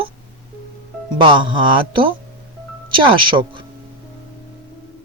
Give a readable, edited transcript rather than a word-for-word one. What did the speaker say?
Багато чашок.